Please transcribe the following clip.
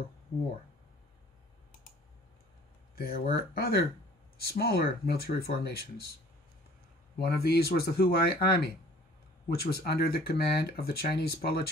War. There were other smaller military formations. One of these was the Huai Army, which was under the command of the Chinese politician.